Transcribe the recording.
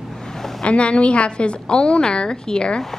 And then we have his owner here.